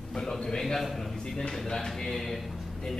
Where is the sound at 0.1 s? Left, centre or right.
Centre.